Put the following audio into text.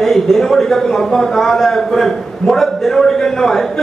އެއީ ދެނެވޮޑިގަތުން ﷲ ތަޢާލާއަށްވުރެން މޮޅަށް ދެނެވޮޑިގަންނަވާ އެއްވެސް.